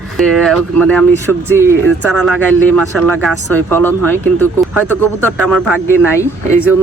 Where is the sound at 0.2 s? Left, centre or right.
Centre.